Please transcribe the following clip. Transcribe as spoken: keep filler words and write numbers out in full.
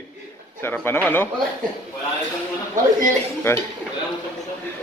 Sarap pa naman, no? Wala. Wala sili. Okay.